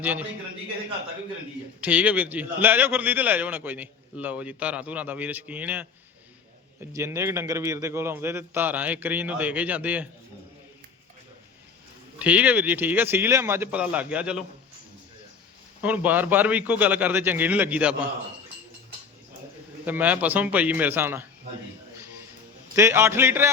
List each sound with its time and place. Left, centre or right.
0.0 s a man's voice: centre
1.8 s a man's voice: centre
12.2 s a man's voice: centre
15.8 s a man's voice: centre
19.8 s a man's voice: centre
22.7 s a man's voice: centre